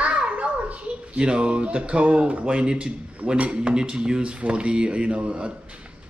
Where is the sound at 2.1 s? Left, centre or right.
Right.